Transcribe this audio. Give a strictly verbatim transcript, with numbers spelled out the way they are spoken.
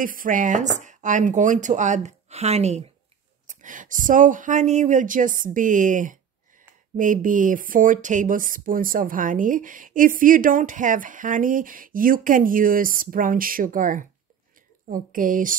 Friends, I'm going to add honey. So honey will just be maybe four tablespoons of honey. If you don't have honey, you can use brown sugar. Okay.